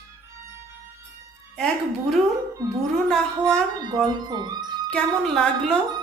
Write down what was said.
এক বুড়োর বুড়ো না হওয়ার গল্প কেমন লাগলো?